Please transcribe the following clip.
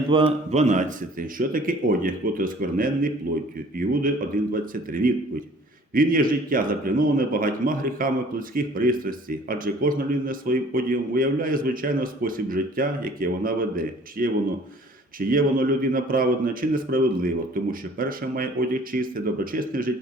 2.12. Що таке одяг, котрий осквернений плоттю? Іуди 1.23. Відповідь. Він є життя, заплямоване багатьма гріхами плотських пристрастей, адже кожна людина своїм одягом виявляє звичайно спосіб життя, яке вона веде, чи є воно людина праведна, чи несправедливо, тому що перша має одяг чисте, доброчесне життя.